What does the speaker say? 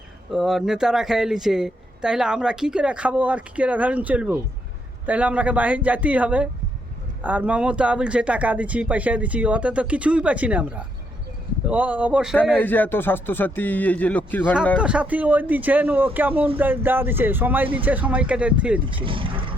নেতারা খেয়ে লিছে, তাহলে আমরা কী করে খাবো আর কী করে ধরেন চলবো? তাহলে আমরাকে বাইরে যেতেই হবে। আর মমতা বলছে টাকা দিচ্ছি, পয়সা দিচ্ছি, অত তো কিছুই পাচ্ছি না আমরা। অবশ্যই। কেন এই যে এত স্বাস্থ্যসাথী, এই যে লক্ষ্মীর ভান্ডার? স্বাস্থ্য সাথী ওই দিচ্ছেন, ও কেমন দেওয়া দিচ্ছে, সময় দিচ্ছে, সময় কেটে থুয়ে দিচ্ছে।